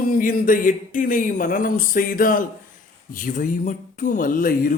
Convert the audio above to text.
இந்த எட்டினை மனனம் செய்தால் இவை மட்டும் அல்ல.